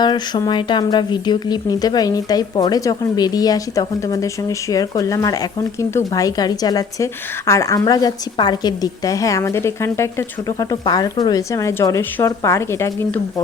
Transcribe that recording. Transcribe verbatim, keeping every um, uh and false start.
সময়টা আমরা video clip নিতে পারিনি, তাই পরে যখন বেরিয়ে আসি তখন তোমাদের সঙ্গে শেয়ার করলাম। আর এখন কিন্তু ভাই গাড়ি চালাচ্ছে আর আমরা যাচ্ছি পার্কের দিকটায়। হ্যাঁ, আমাদের এখানটা একটা ছোটোখাটো পার্ক রয়েছে, মানে জলেশ্বর পার্ক। এটা কিন্তু।